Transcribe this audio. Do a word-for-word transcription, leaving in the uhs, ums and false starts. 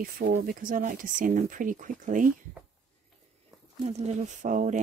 Four, because I like to send them pretty quickly. Another little fold.